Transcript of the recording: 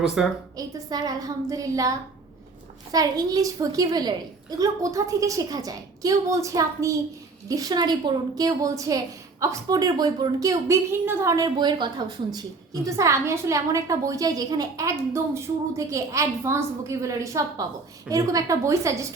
অবস্থা? এই তো স্যার, আলহামদুলিল্লাহ। Sir, English vocabulary এগুলো কোথা থেকে শেখা যায়? কেউ বলছে আপনি ডিকশনারি পড়ুন, কেউ বলছে অক্সফোর্ডের বই পড়ুন, কেউ বিভিন্ন ধরনের বইয়ের কথাও শুনছি। কিন্তু স্যার, আমি আসলে এমন একটা বই চাই যেখানে একদম শুরু থেকে অ্যাডভান্স ভোকাবুলারি সব পাবো। এরকম একটা বই সাজেস্ট।